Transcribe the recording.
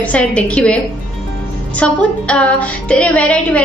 Website ଦେଖିବେ, ସବୁ variety.